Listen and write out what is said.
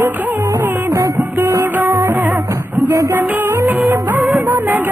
దక్కేవాడ జగమేలే బల్బున.